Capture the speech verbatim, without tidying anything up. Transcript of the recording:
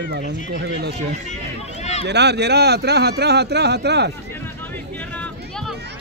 El balón coge velocidad. Gerard, Gerard, atrás, atrás, atrás, atrás.